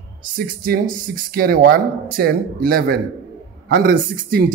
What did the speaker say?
16, 6 carry 1, 10, 11. 116.